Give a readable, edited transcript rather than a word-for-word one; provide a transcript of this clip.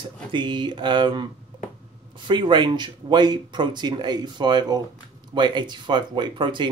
The free range whey protein 85 or whey 85 whey protein.